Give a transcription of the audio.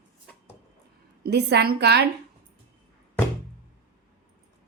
The Sun card.